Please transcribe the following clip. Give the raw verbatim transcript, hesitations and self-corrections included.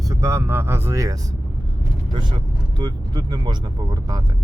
Сюди на А З С. Тому що тут, тут не можна повертати.